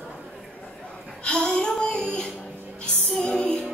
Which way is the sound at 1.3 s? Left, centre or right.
Left.